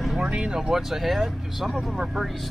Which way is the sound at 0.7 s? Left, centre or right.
Centre.